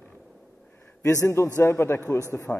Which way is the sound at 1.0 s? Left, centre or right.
Left.